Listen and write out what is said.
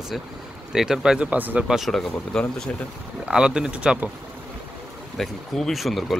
আছে। তো এটার প্রাইসও 5500 টাকা পড়বে। ধরেন তো সেটা আলাদিন একটু চাপো, দেখেন খুবই সুন্দর।